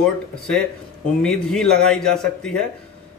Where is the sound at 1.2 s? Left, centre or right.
Centre.